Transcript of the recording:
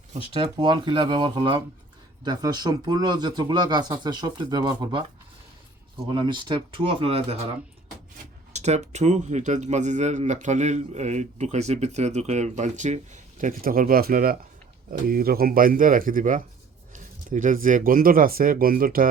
তো স্টেপ 1 কিলা ব্যবহার করলাম, এটা আপনার সম্পূর্ণ যতগুলা গাছ আছে সবটি ব্যবহার করবা। তখন আমি স্টেপ 2 আপনারা দেখালাম। স্টেপ 2, এটা মাঝে যে ন্যাপথালিন এই ঢুকাইছে, ভিতরে ঢুকাই বানছি, এটা কিতা করবা আপনারা এইরকম বাইন্দা রাখি দিবা। তো এটা যে গন্ধটা আছে, গন্ধটা।